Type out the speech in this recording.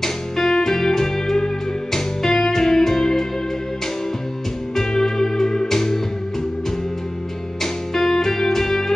(no speech)